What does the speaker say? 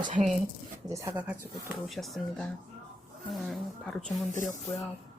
매장에 이제 사과 가지고 들어오셨습니다. 바로 주문 드렸고요.